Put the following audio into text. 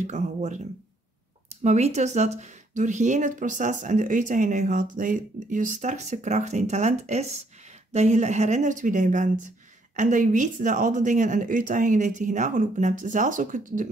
Kan worden. Maar weet dus dat doorheen het proces en de uitdagingen die je gaat, dat je je sterkste kracht en je talent is dat je herinnert wie dat je bent. En dat je weet dat al de dingen en de uitdagingen die je tegenaan gelopen hebt, zelfs ook het